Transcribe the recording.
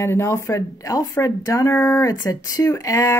And an Alfred Dunner. It's a 2X.